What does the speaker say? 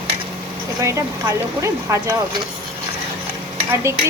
এবার এটা ভালো করে ভাজা হবে। আর দেখতেই